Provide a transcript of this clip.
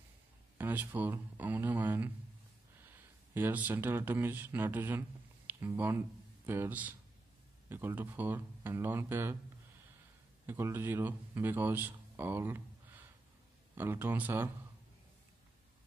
NH4 ammonium ion. Here central atom is nitrogen, bond pairs equal to 4 and lone pair equal to 0 because all electrons are.